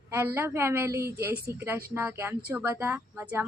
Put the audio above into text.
Hello family, જય શ્રી કૃષ્ણ. કેમ છો બધા? મજામાં?